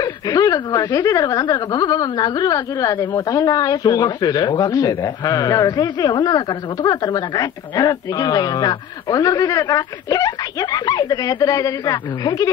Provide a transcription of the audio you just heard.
とにかくほら、先生だろうがなんだろうがババババ殴るわ蹴るわでもう大変なやつ。小学生で？小学生で？だから先生女だからさ、男だったらまだガッとかやるってできるんだけどさ、女の先生だから、やめなさいやめなさいとかやってる間にさ、本気で。